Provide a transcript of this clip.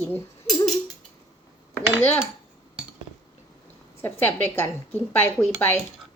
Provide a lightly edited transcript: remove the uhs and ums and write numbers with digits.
กิน เริ่มเด้อ แซ่บๆด้วยกัน กินไปคุยไป